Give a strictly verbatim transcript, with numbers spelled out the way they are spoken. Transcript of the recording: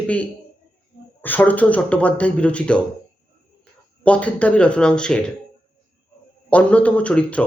শরৎচন্দ্র চট্টোপাধ্যায় বিরচিত পথের দাবি রচনাংশের অন্যতম চরিত্র।